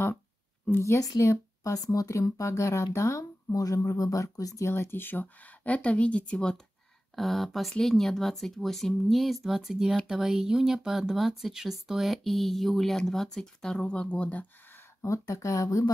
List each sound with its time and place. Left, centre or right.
0.7 s speech: left
4.6 s speech: left; by 14.4 s centre
14.7 s a sound: left
15.2 s speech: left